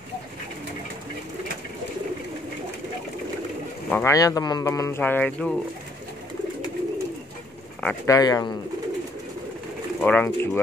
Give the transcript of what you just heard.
Makanya teman-teman saya itu ada yang orang jual.